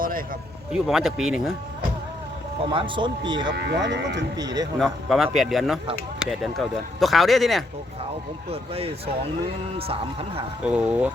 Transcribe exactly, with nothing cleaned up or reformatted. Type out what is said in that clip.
ได้ครับ อายุประมาณจากปีหนึ่งเหรอ ประมาณส้นปีครับหัวยังไม่ถึงปีเด้ เนาะประมาณแปดเดือนเนาะ ครับ แปดเดือนเก้าเดือน ตัวขาวเด้ที่เนี่ย ตัวขาวผมเปิดไว้สองหมื่นสามพันห้า โอ้